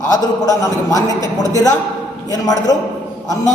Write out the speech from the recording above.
ಆದರೂ ಕೂಡ ನನಗೆ ಮಾನ್ಯತೆ ಕೊಡ್ದಿರಾ ಏನು ಮಾಡಿದ್ರು? 11.